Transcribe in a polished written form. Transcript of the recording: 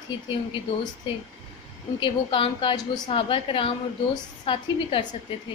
थे, उनके दोस्त थे, उनके वो काम काज वो सहाबा कराम और दोस्त साथी भी कर सकते थे।